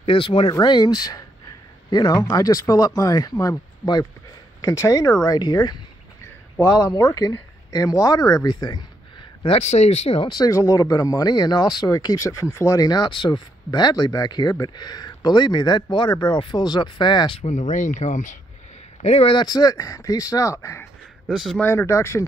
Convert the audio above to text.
Is when it rains, I just fill up my container right here while I'm working and water everything. And that saves, it saves a little bit of money, and also it keeps it from flooding out so badly back here. But believe me, that water barrel fills up fast when the rain comes. Anyway, that's it. Peace out. This is my introduction.